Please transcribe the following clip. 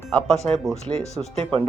Appasaheb Bhosale, Suste Fund.